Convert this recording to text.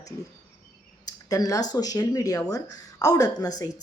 त्यांना सोशल मीडियावर आवडत नसायचं.